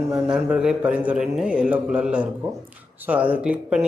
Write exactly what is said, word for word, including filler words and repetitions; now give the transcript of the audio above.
நண்பர்களே பரிந்துரைன்னு எல்லோ கலரில் இருக்கும். ஸோ அதை கிளிக் பண்ணி.